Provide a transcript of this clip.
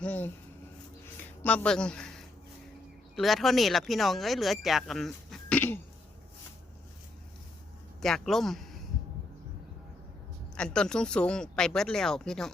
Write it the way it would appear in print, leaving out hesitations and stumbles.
มาเบิง เหลือเท่านี้ละพี่น้องเอ้ยเหลือจาก ลม อันต้นสูงๆไปเบิดแล้วพี่น้อง